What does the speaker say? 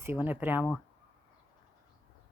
Вони прямо.